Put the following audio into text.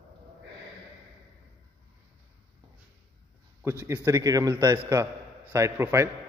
कुछ इस तरीके का मिलता है इसका साइड प्रोफाइल।